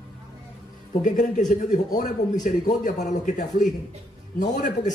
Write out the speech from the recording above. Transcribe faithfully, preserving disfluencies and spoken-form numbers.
¿Por qué creen que el Señor dijo, ore por misericordia para los que te afligen? No ore porque